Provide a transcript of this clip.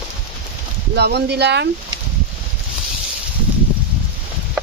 লবণ দিলাম।